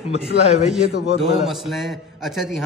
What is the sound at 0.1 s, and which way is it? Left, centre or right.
Speech, left.